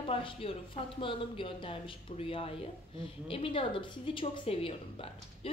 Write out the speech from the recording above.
Başlıyorum. Fatma Hanım göndermiş bu rüyayı. Emine Hanım, sizi çok seviyorum ben.